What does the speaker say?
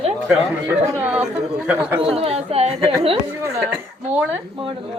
3 മാസമായതേ ഉള്ളൂ. മോള്. മോള്.